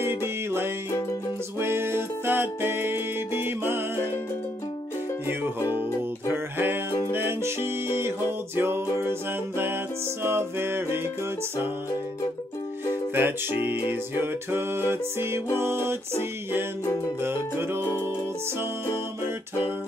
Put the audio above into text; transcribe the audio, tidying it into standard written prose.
Lanes with that baby mine. You hold her hand and she holds yours, and that's a very good sign that she's your tootsie wootsie in the good old summertime.